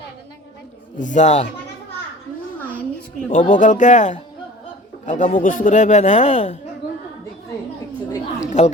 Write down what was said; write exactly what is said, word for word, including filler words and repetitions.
যা। ওবো কালকে, কালকে মুখস্থ করে যাবেন। হ্যাঁ, কালকে।